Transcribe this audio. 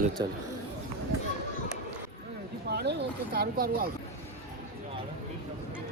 ચલો. પાડે તો તારું તારું આવશે.